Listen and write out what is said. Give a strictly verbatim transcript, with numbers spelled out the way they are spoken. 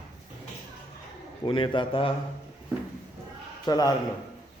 पुण्यात आता चला अर्णव.